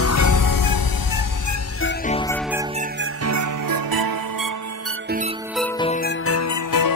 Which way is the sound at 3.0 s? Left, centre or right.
Right.